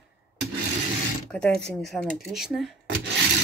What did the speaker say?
Катается Nissan отлично.